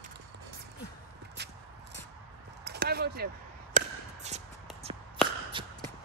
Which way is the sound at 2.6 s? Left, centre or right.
Right.